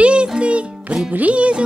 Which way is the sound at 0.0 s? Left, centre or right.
Right.